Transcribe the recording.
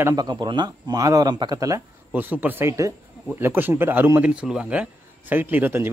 இடம் பார்க்க போகிறோம்னா மாதவரம் பக்கத்தில் ஒரு super site. Location பேர் அருமதின்னு சொல்லுவாங்க. சைட்டில் 25.